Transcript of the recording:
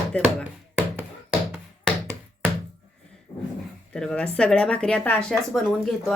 ते बघा, तर बघा सगळ्या भाकरी आता अशाच बनवून घेतो.